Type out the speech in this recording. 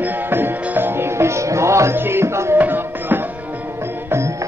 Shri Krishna Chaitanya Prabhu.